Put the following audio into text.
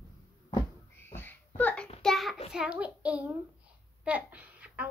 But that's how it ends. But I